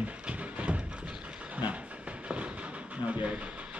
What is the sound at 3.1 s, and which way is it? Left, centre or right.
Vehicle, right.